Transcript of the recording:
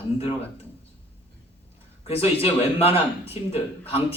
안 들어갔던 거죠. 그래서 이제 웬만한 팀들, 강팀.